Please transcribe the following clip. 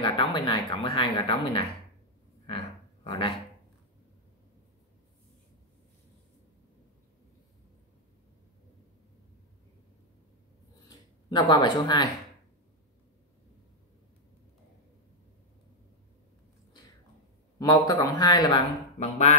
Gà trống bên này cộng với 2 gà trống bên này. Vào đây. Nó qua bài số 2. 1 ta cộng 2 là bằng 3.